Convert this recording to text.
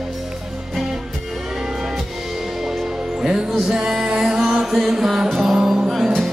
En zij had in haar ogen.